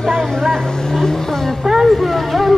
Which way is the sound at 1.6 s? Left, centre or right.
Centre.